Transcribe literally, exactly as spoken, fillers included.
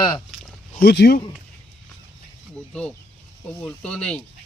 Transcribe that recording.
શું થયું? બુદ્ધો, બહુ બોલતો નહીં.